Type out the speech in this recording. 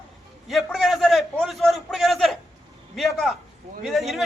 ఎప్పటికైనా సరే పోలీసు వారు ఇప్పటికైనా సరే మీ యొక్క.